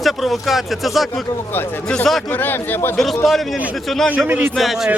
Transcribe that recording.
Це провокація, це заклик до розпалювання міжнаціональної ворожнечі.